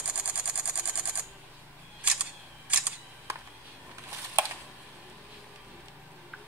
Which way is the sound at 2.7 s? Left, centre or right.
Right.